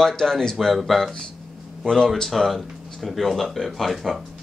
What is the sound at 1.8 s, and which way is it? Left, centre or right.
Speech, centre.